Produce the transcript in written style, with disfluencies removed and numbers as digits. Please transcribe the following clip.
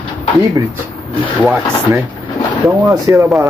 Hybrid Wax, né? Então a cera barata.